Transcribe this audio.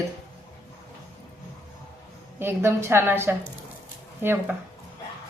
एकदम छान अशा. हे बघा.